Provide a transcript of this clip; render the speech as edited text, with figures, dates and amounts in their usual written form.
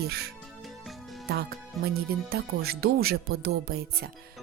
Вірш. Так, мені він також дуже подобається.